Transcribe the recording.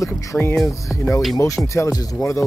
Look up trends, you know, emotional intelligence is one of those.